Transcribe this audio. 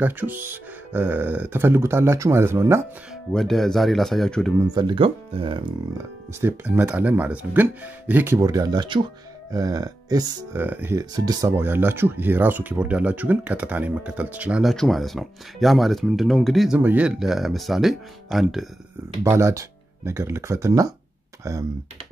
አድርጋችሁ ትፈልጉታላችሁ ማለት ነው። እና ወደ ዛሬ ላሳያችሁ ወደምንፈልገው step እንመጣለን ማለት ነው። ግን ይሄ keyboard ያላችሁ፣ S ይሄ 670ው ያላችሁ፣ ይሄ ራሱ keyboard ያላችሁ ግን ቀጥታ ነው መከተል ትችላላችሁ ማለት ነው። ያ ማለት ምንድን ነው? እንግዲህ ዝም ብዬ ለምሳሌ አንድ ballad ነገር ልክፈትና።